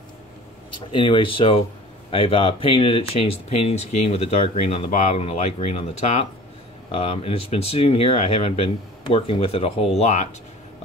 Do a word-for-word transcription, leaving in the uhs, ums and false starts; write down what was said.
Anyway, so I've uh, painted it, changed the painting scheme with the dark green on the bottom and the light green on the top. Um, and it's been sitting here. I haven't been working with it a whole lot.